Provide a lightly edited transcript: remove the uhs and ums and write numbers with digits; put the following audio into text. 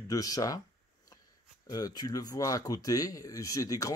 De chat, tu le vois à côté, j'ai des grands.